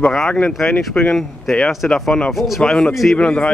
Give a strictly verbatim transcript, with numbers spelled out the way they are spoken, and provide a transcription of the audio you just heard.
Überragenden Trainingssprüngen. Der erste davon auf zweihundertsiebenunddreißig.